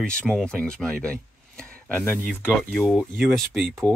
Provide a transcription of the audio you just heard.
Small things maybe. And then you've got your USB port.